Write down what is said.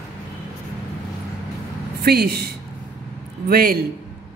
Fish, whale.